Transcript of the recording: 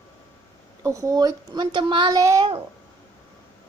โอ้โห มันจะมาแล้ว